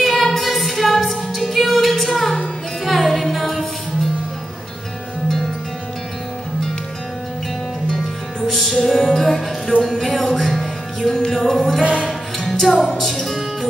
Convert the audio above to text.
At the stops to kill the time, they've had enough. No sugar, no milk, you know that, don't you?